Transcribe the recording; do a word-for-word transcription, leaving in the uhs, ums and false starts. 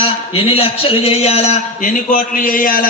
ఎన్ని లక్షలు చెయ్యాలా, ఎన్ని కోట్లు చెయ్యాలా?